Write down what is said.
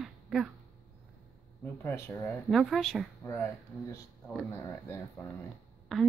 Go. No pressure, right? No pressure. Right. I'm just holding that right there in front of me. I'm